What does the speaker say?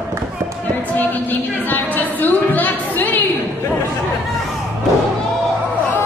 They're taking Damien Desire to Suplex City.